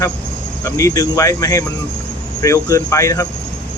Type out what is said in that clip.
ครับแบบนี้ดึงไว้ไม่ให้มันเร็วเกินไปนะครับ